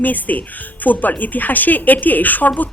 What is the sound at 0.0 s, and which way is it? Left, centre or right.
Speech, left.